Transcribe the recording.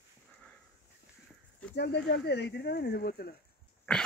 चलते चलते इधर ना बोतल।